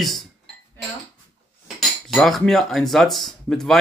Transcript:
Ja. Sag mir einen Satz mit Wein.